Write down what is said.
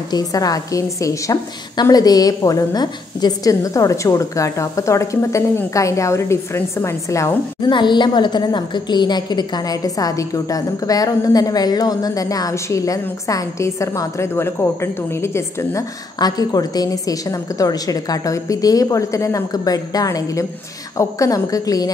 Sanitiser ആക്കിയതിന് ശേഷം നമ്മൾ ഇതേപോലെ ഒന്ന് ജസ്റ്റ് ഒന്ന് തുടച്ചു കൊടുക്കുക കേട്ടോ. അപ്പോൾ തുടയ്ക്കുമ്പോൾ തന്നെ നിങ്ങൾക്ക് അതിന്റെ ആ ഒരു ഡിഫറൻസ് മനസ്സിലാവും. ഇത് നല്ല പോലെ തന്നെ നമുക്ക് ക്ലീൻ ആക്കി എടുക്കാനായിട്ട് സാധിക്കും കേട്ടോ. നമുക്ക് വേറെ ഒന്നും തന്നെ വെള്ളം ഒന്നും തന്നെ ആവശ്യമില്ല. നമുക്ക് സാനിറ്റൈസർ മാത്രം ഇതുപോലെ കോട്ടൺ തുണിയിൽ ജസ്റ്റ് ഒന്ന് ആക്കി കൊടുത്തതിന് ശേഷം നമുക്ക് തുടച്ചെടുക്കാം കേട്ടോ. ഇപ്പോൾ ഇതേപോലെ തന്നെ നമുക്ക് ബെഡാണെങ്കിലും ഒക്കെ നമുക്ക് ക്ലീൻ